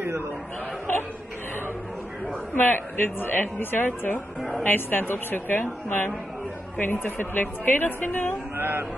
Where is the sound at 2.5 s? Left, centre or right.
Left.